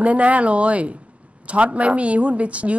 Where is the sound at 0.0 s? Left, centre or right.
Right.